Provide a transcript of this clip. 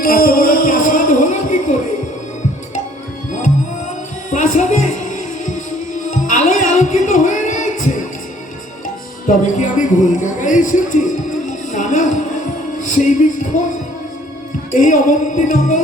এত বড় প্রাসাদ হলো কি করে? প্রাসাদে আলোয় আলোকিত হয়ে রয়েছে। তবে কি আমি ভুল জায়গায় এসেছি? না না, সেই বৃক্ষ এই অবন্তীনগর।